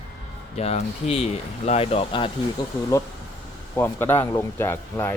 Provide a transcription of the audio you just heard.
อย่างที่ลายดอก RT ก็คือลด ความกระด้างลงจากลาย